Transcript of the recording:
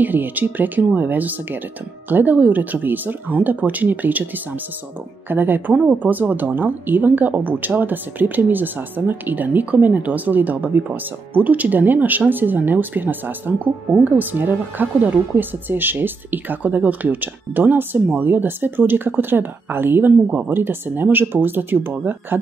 Riječi prekinuo je vezu sa Garrettom. Gledao je u retrovizor, a onda počinje pričati sam sa sobom. Kada ga je ponovo pozvao Donald, Ivan ga obučava da se pripremi za sastanak i da nikome ne dozvoli da obavi posao. Budući da nema šanse za neuspjeh na sastanku, on ga usmjerava kako da rukuje sa C6 i kako da ga otključa. Donald se molio da sve prođe kako treba, ali Ivan mu govori da se ne može pouzdati u Boga kada